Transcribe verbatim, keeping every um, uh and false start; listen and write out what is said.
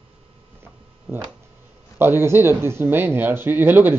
Yeah. But you can see that this domain here, so you can look at this.